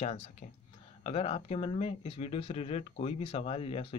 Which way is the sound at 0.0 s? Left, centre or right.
Left.